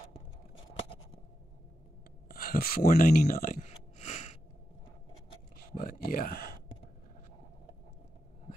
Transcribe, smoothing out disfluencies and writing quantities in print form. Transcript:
Out of 499. But yeah.